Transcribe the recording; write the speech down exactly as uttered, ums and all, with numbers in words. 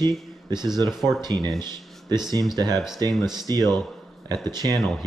This is at a fourteen inch. This seems to have stainless steel at the channel here.